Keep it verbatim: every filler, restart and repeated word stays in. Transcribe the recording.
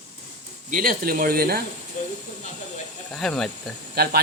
गेले असले मळवे ना. काय माहित. काल पाणी.